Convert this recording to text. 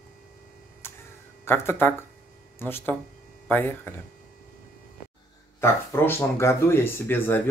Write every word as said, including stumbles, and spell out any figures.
Как-то так. Ну что, поехали. Так, в прошлом году я себе завел.